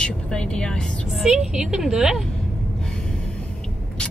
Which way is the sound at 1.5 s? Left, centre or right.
Centre.